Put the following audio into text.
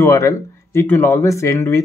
URL, it will always end with.